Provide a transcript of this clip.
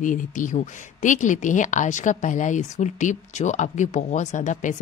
रहती हूँ। देख लेते हैं आज का पहला यूज़फुल टिप जो आपके बहुत ज़्यादा पैसे।